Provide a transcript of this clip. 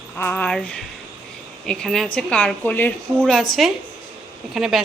আর এখানে আছে কারকলের পুর আছে, এখানে।